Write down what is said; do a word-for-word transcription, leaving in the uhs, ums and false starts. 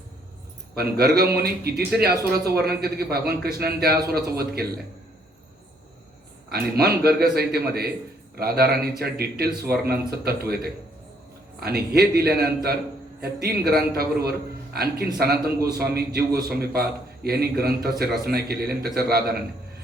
पण गर्गमुनी कितीतरी असुराचं वर्णन केलं की भगवान कृष्णाने त्या असुराचं वध केलेलं आहे. आणि मन गर्गसंहितेमध्ये राधाराणीच्या डिटेल्स वर्णनचं तत्व येते. आणि हे दिल्यानंतर ह्या तीन ग्रंथाबरोबर आणखीन सनातन गोस्वामी, जीव गोस्वामी पाद यांनी ग्रंथाचे रचना केलेले आणि त्याचं राधाराणी.